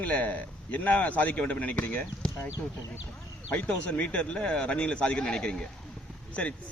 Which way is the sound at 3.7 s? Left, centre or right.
Left.